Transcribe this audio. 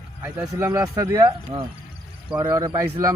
আইতাছিলাম রাস্তা দিয়া, হ্যাঁ। পরে ওরে পাইছিলাম।